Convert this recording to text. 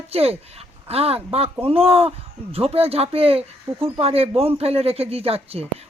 হ্যাঁ, বা কোনো ঝোপে ঝাপে পুকুর পাড়ে বোম ফেলে রেখে দিয়ে যাচ্ছে।